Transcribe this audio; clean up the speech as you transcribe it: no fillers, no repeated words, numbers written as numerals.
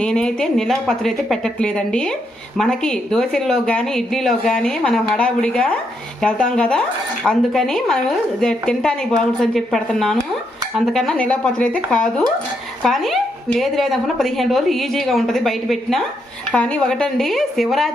నేనైతే నిలవ పచ్చడి అయితే పెట్టట్లేదండి. మనకి దోశల్లో కానీ ఇడ్లీలో కానీ మనం హడావుడిగా వెళ్తాం కదా, అందుకని మనము తినటానికి బాగుంటుందని చెప్పి పెడుతున్నాను. అందుకన్నా నిలవ పచ్చడి అయితే కాదు. కానీ లేదు లేదనుకున్న 15 రోజులు ఈజీగా ఉంటుంది బయట పెట్టినా. కానీ ఒకటండి, శివరాత్రి.